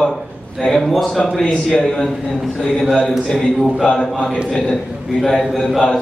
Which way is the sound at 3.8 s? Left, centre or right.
Centre.